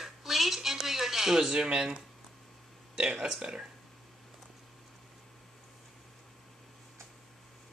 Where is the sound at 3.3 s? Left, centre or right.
Right.